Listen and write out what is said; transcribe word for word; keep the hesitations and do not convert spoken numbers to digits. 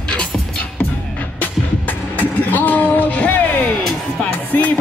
Окей, спасибо.